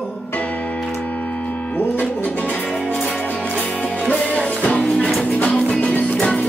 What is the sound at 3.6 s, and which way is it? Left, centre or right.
Music, left.